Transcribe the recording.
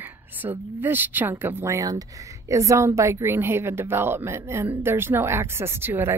So this chunk of land is owned by Greenhaven Development, and there's no access to it. I